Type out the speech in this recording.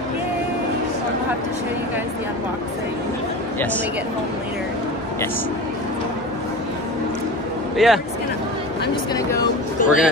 Yay! We'll have to show you guys the unboxing when we get home later. Yes. But yeah. I'm just gonna go. We're gonna.